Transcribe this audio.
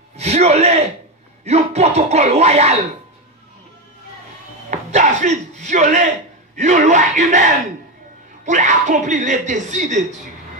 Vyole yon pwotokòl wayal. David vyole yon lwa imèn pou l akonpli le dezi de Dye.